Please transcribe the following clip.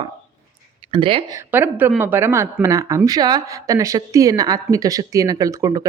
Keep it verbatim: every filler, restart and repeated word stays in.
ಅಂದರೆ ಪರಬ್ರಹ್ಮ ಪರಮಾತ್ಮನ ಅಂಶ ತನ್ನ ಶಕ್ತಿಯನ್ನು, ಆತ್ಮಿಕ ಶಕ್ತಿಯನ್ನು ಕಳೆದುಕೊಂಡು.